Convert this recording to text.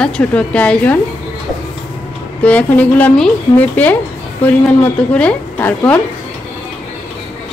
ছোট একটা আয়োজন। তো এখন এগুলো আমি মেপে পরিমাণ মতো করে তারপর।